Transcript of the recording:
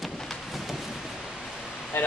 And